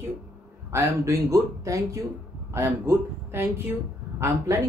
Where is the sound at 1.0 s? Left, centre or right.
Right.